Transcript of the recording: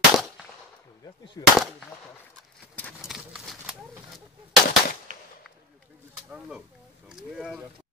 הרגשתי שהוא יורד למטה. Unload. So clear.